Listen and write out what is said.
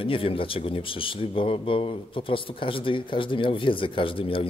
Nie wiem, dlaczego nie przyszli, bo po prostu każdy miał wiedzę, każdy miał.